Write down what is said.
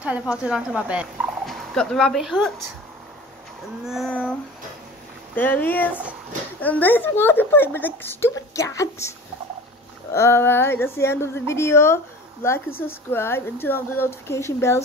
Teleported onto my bed. Got the rabbit hut. And now there he is. And there's water pipe with a stupid cat. Alright, that's the end of the video. Like and subscribe and turn on the notification bell.